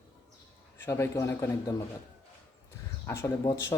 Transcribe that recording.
সবাইকে অনেক অনেক ধন্যবাদ। আসলে বৎসর।